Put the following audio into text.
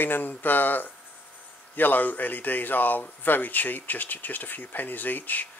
Green and yellow LEDs are very cheap, just a few pennies each.